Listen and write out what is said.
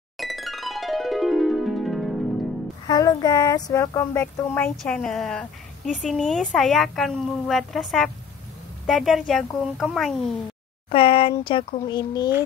Halo guys, welcome back to my channel. Di sini saya akan membuat resep dadar jagung kemangi. Bahan jagung ini